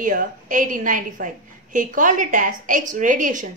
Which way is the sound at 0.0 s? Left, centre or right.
Right.